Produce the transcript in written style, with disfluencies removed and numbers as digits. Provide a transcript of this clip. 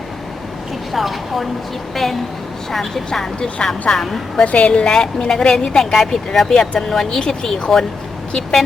12 คนคิดเป็น 33.33%และมีนักเรียนที่แต่งกายผิดระเบียบจำนวน 24 คน คิดเป็น